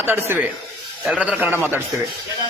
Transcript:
ಮಾತಾಡಿಸ್ತೀವಿ, ಎಲ್ಲರ ಹತ್ರ ಕನ್ನಡ ಮಾತಾಡಿಸ್ತೀವಿ.